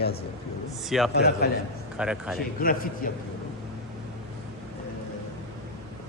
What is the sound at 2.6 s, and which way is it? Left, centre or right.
Speech, left.